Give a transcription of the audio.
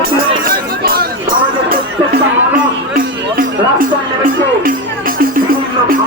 সমাজের প্রত্যেকটা মানুষ রাস্তায় নেমেছে বিভিন্ন।